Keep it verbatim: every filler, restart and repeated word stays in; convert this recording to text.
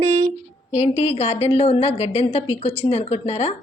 ఏంటి గార్డెన్లో ఉన్న గడ్డంతా పీక్కొచ్చింది అనుకుంటున్నారా?